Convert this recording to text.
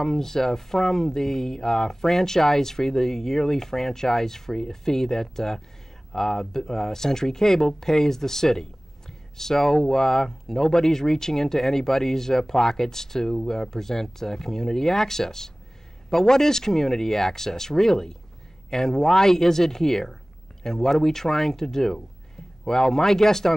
Comes from the franchise fee, the yearly franchise fee that Century Cable pays the city. So nobody's reaching into anybody's pockets to present community access. But what is community access, really? And why is it here? And what are we trying to do? Well, my guest on